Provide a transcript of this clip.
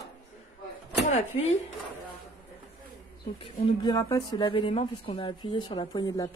On appuie. Donc on n'oubliera pas de se laver les mains puisqu'on a appuyé sur la poignée de la porte.